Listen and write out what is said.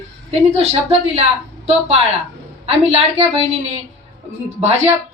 त्यांनी जो शब्द दिला तो पाळला. आम्ही लाडक्या बहिणीने भाजप.